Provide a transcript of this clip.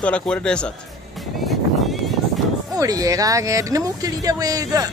Twara kwere desert. Mũrĩega agendi, nĩ mũkĩrire wega.